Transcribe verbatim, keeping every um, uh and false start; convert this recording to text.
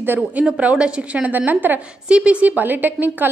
ಇನ್ನು ಪ್ರೌಢ ಶಿಕ್ಷಣದ ನಂತರ ಸಿಪಿಸಿ ಪಾಲಿಟೆಕ್ನಿಕ್.